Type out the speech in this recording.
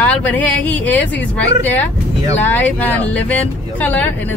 But here he is. He's right there, live and living color in his